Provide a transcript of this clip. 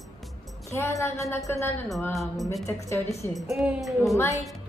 毛穴がなくなるのはもうめちゃくちゃ嬉しいです。もう毎